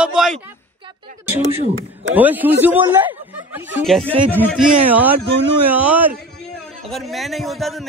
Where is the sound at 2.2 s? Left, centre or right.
Centre.